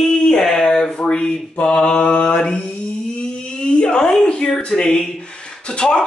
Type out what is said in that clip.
Everybody, I'm here today to talk